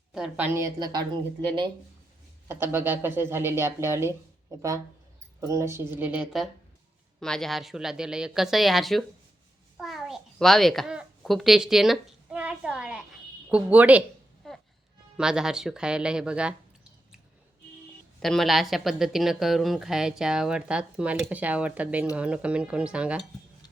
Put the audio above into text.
तर पाणी यातलं काढून घेतलेले. आता बघा कसे झालेले आपल्यावाले. हे पहा, पूर्ण शिजलेले. तर माझ्या हर्षूला दिलं एक. कसं आहे हर्षू? वावे का? खूप टेस्टी आहे ना? खूप गोड आहे. माझा हर्षू खायला हे बघा. तर मला अशा पद्धतीनं करून खायच्या आवडतात. तुम्हाला कशा आवडतात बहीण भावांनो, कमेंट करून सांगा.